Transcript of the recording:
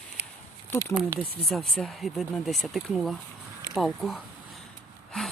Тут в мене десь взявся, і видно, десь я тикнула палку.